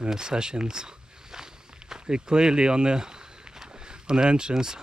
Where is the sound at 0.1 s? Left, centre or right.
Centre.